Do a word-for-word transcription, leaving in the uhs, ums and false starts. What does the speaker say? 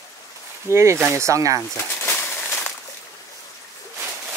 也得讲究烧篮子。